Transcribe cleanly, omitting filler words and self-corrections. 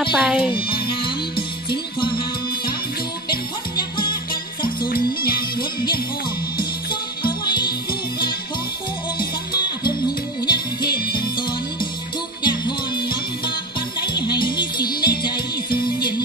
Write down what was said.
ไป สิ่งข้อห้ามการอยู่เป็นคนอย่าพากันสับสนอย่างวนเวียนอ้อมซ้อมเอาไว้ลูกหลานของผู้องค์สัมมาเพิ่นหูยังเทศสั่งสอนทุกอย่างหอนลำบากปานใดให้มีศีลในใจสุ่มเย็น